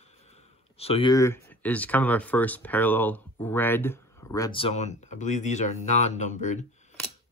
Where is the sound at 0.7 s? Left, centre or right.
Centre.